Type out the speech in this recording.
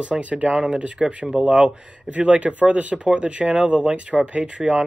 Those links are down in the description below. If you'd like to further support the channel, the links to our Patreon